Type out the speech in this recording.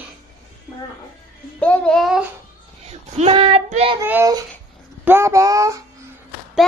My baby, my baby, baby.